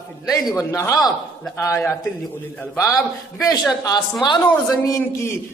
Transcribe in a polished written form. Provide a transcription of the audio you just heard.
लैल वन नहार लआयातिल लिउलिल अल्बाब। बेशक आसमानों और ज़मीन की।